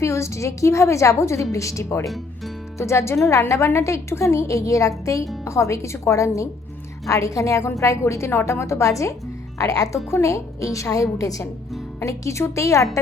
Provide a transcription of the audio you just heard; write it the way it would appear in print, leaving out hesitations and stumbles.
Confused যে কীভাবে যাব যদি বৃষ্টি পড়ে। তো যার জন্য রান্নাবান্নাটা একটুখানি এগিয়ে রাখতেই হবে, কিছু করার নেই। আর এখানে এখন প্রায় ঘড়িতে 9টা মতো বাজে, আর এতক্ষণে এই সাহেব উঠেছেন, মানে কিছুতেই 8টা।